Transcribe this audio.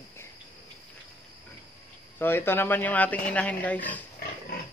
So ito naman yung ating inahin guys.